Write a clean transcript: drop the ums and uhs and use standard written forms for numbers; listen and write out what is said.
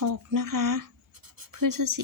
6 นะคะ พฤศจิ